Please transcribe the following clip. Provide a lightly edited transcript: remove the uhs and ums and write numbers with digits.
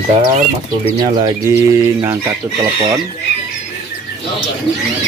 Bentar, Mas Rudinya lagi ngangkat tuh telepon.